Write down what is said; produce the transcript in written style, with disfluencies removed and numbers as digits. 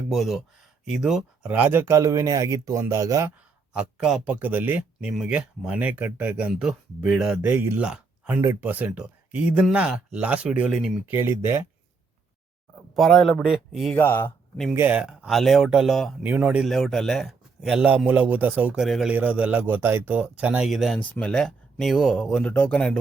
ಆಗ್ಬೋದು. ಇದು ರಾಜಕಾಲುವೆನೇ ಆಗಿತ್ತು ಅಂದಾಗ ಅಕ್ಕಪಕ್ಕದಲ್ಲಿ ನಿಮಗೆ ಮನೆ ಕಟ್ಟಕ್ಕಂತೂ ಬಿಡೋದೇ ಇಲ್ಲ, 100%. ಇದನ್ನು ಲಾಸ್ಟ್ ವಿಡಿಯೋಲಿ ನಿಮ್ಗೆ ಕೇಳಿದ್ದೆ. ಪರವಾಗಿಲ್ಲ ಬಿಡಿ. ಈಗ ನಿಮಗೆ ಆ ಲೇಔಟಲ್ಲೋ ನೀವು ನೋಡಿದ ಲೇಔಟಲ್ಲೇ ಎಲ್ಲ ಮೂಲಭೂತ ಸೌಕರ್ಯಗಳಿರೋದೆಲ್ಲ ಗೊತ್ತಾಯಿತು, ಚೆನ್ನಾಗಿದೆ ಅನಿಸ್ಮೇಲೆ ನೀವು ಒಂದು ಟೋಕನ್.